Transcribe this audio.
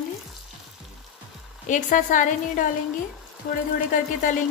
एक साथ सारे नहीं डालेंगे, थोड़े थोड़े करके तलेंगे।